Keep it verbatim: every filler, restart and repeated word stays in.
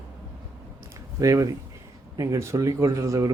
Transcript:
ரேவதி, நீங்கள் சொல்லிக் கொண்டிருந்த.